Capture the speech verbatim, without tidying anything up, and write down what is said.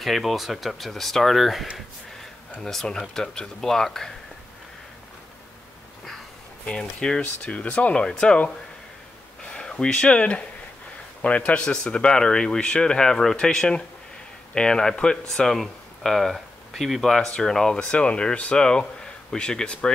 Cables hooked up to the starter, and this one hooked up to the block. And here's to the solenoid. So we should, when I touch this to the battery, we should have rotation, and I put some uh, P B Blaster in all the cylinders, so we should get spray.